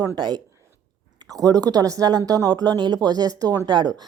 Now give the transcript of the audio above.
ఉంటాయి. కొడుకు తులసిదళంతో నోట్లో నీళ్లు పోసేస్తూ ఉంటాడు.